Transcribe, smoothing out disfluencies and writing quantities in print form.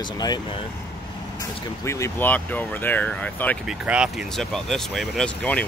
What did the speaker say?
Is a nightmare. It's completely blocked over there. I thought I could be crafty and zip out this way, but it doesn't go anywhere.